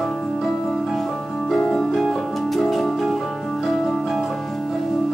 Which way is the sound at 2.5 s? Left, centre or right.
Centre.